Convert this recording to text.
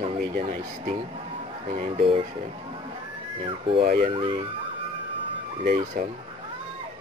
Media na Sting, kanya endorser. Yan, kuha yan ni Laysam.